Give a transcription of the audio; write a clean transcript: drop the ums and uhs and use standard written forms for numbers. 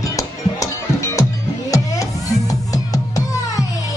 Yes.